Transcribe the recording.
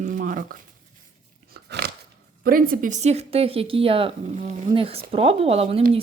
Марок. В принципі, всіх тих, які я в них спробувала, вони мені.